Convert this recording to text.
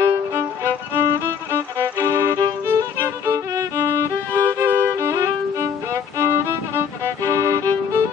(no speech)